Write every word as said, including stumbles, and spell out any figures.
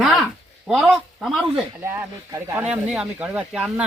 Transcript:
ના, કોરો તમારું છે. એટલે અમે ઘડીક પણ એમ નહીં, અમે ઘણી વાર ચારના.